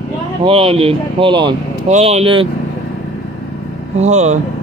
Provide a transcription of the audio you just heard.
Hold on, dude. Hold on. Hold on, dude. Hold on.